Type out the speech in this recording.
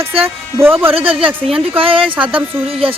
রাখছে, বউ বড় ধরে রাখছে। ইয়ান কয় সাদ্দাম চুরি।